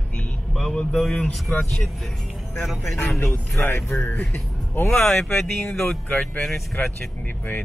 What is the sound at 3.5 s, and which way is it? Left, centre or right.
Speech, left.